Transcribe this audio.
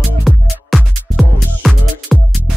(no speech)